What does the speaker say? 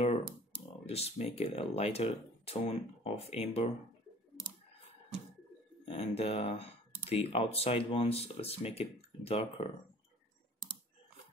Just make it a lighter tone of amber, and the outside ones, let's make it darker.